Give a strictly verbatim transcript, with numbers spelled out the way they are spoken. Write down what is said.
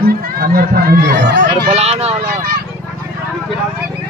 अन्यथा नहीं होगा। और बुलाना वाला।